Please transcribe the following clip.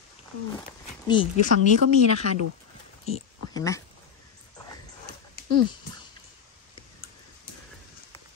นี่อยู่ฝั่งนี้ก็มีนะคะ ดู นี่ เห็นไหม